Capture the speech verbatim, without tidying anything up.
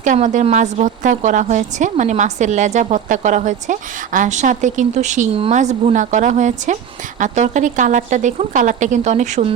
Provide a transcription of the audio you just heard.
আমাদের মাছ ভর্তা করা হয়েছে, মানে মাছের লেজা ভর্তা করা হয়েছে, আর সাথে কিন্তু শিং মাছ ভুনা করা হয়েছে। আর তরকারি কালারটা দেখুন, কালারটা কিন্তু অনেক সুন্দর।